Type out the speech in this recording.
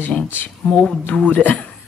Gente, moldura.